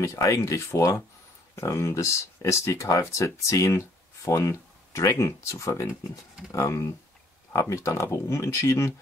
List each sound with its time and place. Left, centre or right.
0.0 s speech: left